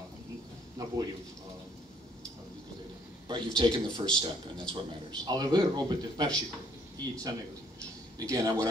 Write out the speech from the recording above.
Наборів відкритих даних. But you've taken the first step, and that's what matters. Але ви робите перші кроки, і це найважливіше. Again, what